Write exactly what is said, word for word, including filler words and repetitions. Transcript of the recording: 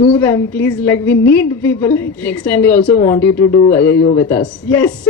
Do them, please. Like, we need people like Next time we also want you to do Ayayyo with us. Yes.